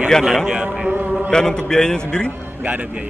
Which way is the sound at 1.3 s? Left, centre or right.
Centre.